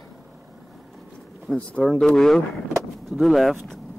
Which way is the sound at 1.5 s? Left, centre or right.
Centre.